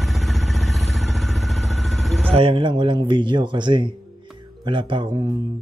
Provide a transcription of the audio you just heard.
Sayang lang walang video kasi wala pa akong